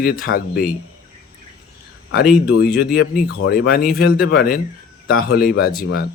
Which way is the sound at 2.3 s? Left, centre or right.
Left.